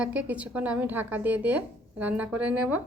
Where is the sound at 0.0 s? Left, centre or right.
Centre.